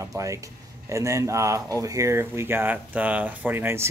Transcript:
Bike. And then over here we got the 49